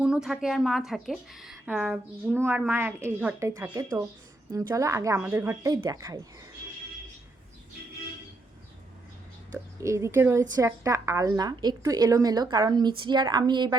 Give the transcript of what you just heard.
বুনু থাকে আর মা থাকে, বুনু আর মা এই ঘরটাই থাকে। তো চলো আগে আমাদের ঘরটাই দেখাই। তো এইদিকে রয়েছে একটা আলনা, একটু এলোমেলো, কারণ মিছরি আর আমি এই।